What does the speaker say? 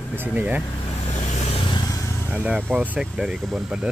Di sini ya. Ada Polsek dari Kebon Pedes.